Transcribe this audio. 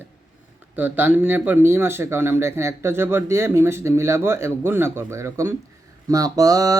তো তানবিনের পর মিম আসার কারণে আমরা এখানে একটা জবর দিয়ে মিমের সাথে মিলাবো এবং গুণনা করবো এরকম। মাকামিরা।